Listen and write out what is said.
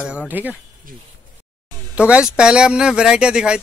देता हूँ, ठीक है। जी। तो गाइस पहले हमने वैरायटियाँ दिखाई।